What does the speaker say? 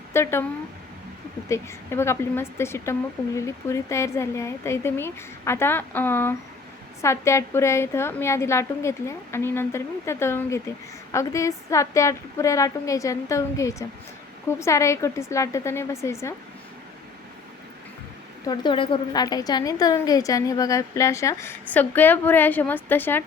टम्म फुगते. हे बघा, आपली मस्त अशी टम्म फुगलेली पुरी तयार झाली आहे. तर इथे मी आता 7 ते 8 पुऱ्या इथं मी आधी लाटून घेतल्या आणि नंतर मी त्या तळून घेते. अगदी 7 ते 8 पुऱ्या लाटून घ्यायच्या आणि तळून घ्यायच्या. खूप साऱ्या एकटीच लाटत नाही बसायचं, थोडे थोडे करून लाटायच्या आणि तळून घ्यायच्या. आणि हे बघा, आपल्या अशा सगळ्या पुऱ्या अशा मस्त अशा.